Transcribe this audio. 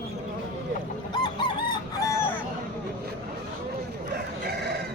(no speech)